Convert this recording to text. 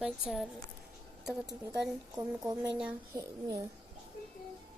Kita akan tunjukkan komen-komen yang hack punya.